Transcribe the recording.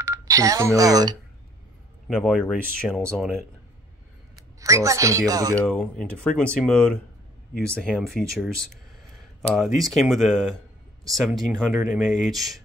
Pretty familiar. You can have all your race channels on it. We're also going to be able to go into frequency mode, use the ham features. These came with a 1700 mAh.